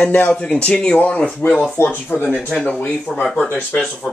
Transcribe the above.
And now to continue on with Wheel of Fortune for the Nintendo Wii for my birthday special for